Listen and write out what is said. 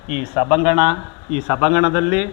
ಈ ಸಭಾಂಗಣದಲ್ಲಿ.